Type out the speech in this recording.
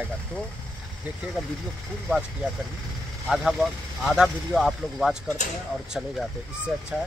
तो देखिएगा, video full watch किया करिए। आधा आधा वीडियो आप लोग वॉच करते हैं और चले जाते हैं। इससे अच्छा है।